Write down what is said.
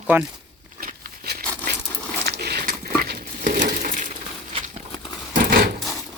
ก่อน